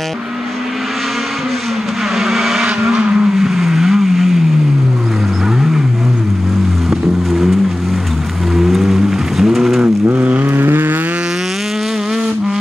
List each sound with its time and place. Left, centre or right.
2.1 s vehicle: centre
2.8 s vehicle: centre
3.3 s vehicle: centre
6.9 s music: centre
8.5 s a sound: centre
10.0 s vehicle: right
10.5 s vehicle: right